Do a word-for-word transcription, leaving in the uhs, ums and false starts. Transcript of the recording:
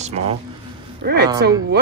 Small. Right, so Um, what?